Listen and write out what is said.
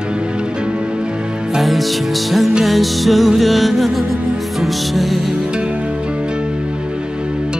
爱情像难收的覆水。